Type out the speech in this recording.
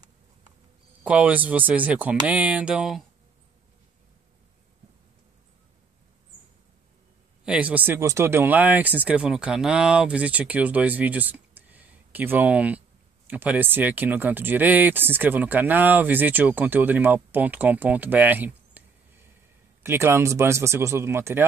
Quais vocês recomendam? É isso, se você gostou, dê um like, se inscreva no canal, visite aqui os dois vídeos que vão aparecer aqui no canto direito, se inscreva no canal, visite o conteúdoanimal.com.br. Clique lá nos banners se você gostou do material.